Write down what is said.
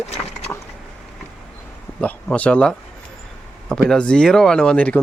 മാഷാ. അപ്പോൾ ഇതാ 0 ആണ് വന്നിരിക്കുന്നത്.